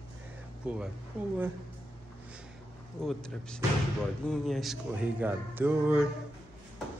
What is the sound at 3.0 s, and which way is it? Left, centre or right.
Speech, centre.